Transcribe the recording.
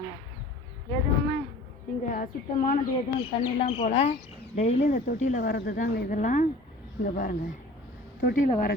எதுவுமே இங்கே அசுத்தமானது எதுவும் தண்ணிலாம் போல் டெய்லியும் இந்த தொட்டியில் வர்றது தாங்க இதெல்லாம். இங்கே பாருங்கள், தொட்டியில் வர.